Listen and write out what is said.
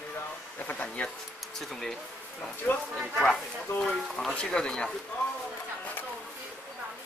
Đây phần tản nhiệt chưa dùng đến. Đây quạt. Nó chip ra rồi nhỉ?